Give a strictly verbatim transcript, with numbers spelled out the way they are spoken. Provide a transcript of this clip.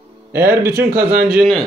Eğer bütün kazancını